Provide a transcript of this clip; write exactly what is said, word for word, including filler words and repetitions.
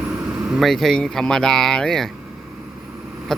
ไม่ใช่ธรรมดานะเนี่ย ถ้า